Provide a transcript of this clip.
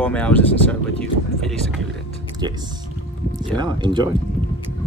Farm houses and so, but you fairly secluded. Yes. Yeah, enjoy.